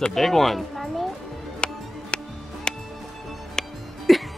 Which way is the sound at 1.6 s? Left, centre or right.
Left.